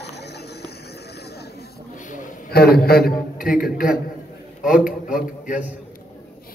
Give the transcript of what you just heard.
Hello hello, ठीक है, done, okay okay, yes.